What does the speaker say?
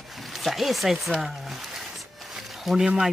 再一筛子，河里嘛。